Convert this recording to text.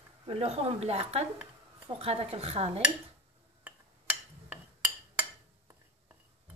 نلوحوهم بالعقل فوق هذاك الخليط.